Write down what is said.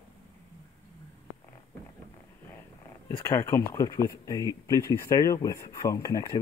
This car comes equipped with a Bluetooth stereo with phone connectivity.